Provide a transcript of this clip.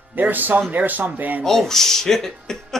There are some bands. Oh shit!